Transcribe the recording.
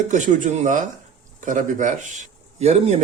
Kaşığı ucunla karabiber, yarım yemek